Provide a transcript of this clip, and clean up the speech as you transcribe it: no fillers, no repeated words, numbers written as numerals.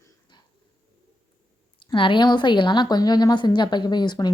நிறையாவும் செய்யலாம். நான் கொஞ்சம் கொஞ்சமாக செஞ்சு அப்போக்கப்ப யூஸ் பண்ணி.